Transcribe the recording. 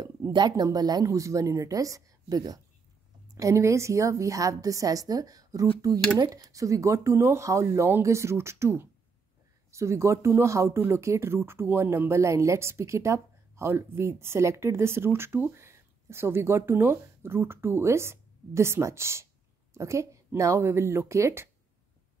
That number line whose 1 unit is bigger. Anyways, here we have this as the root 2 unit. So we got to know how long is root 2. So we got to know how to locate root 2 on number line. Let's pick it up. How we selected this root 2. So we got to know root 2 is this much. Okay, now we will locate.